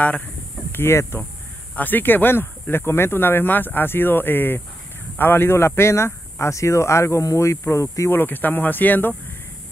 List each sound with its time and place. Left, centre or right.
0.7 s speech: left
8.1 s speech: left